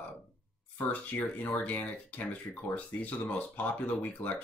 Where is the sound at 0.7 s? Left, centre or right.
Left.